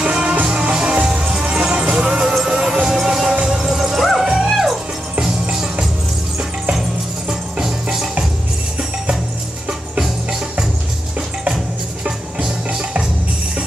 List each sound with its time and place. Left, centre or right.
0.0 s music: right; by 4.7 s centre
5.2 s music: centre
7.2 s music: centre
12.0 s music: right